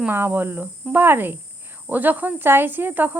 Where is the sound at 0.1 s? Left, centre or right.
Right.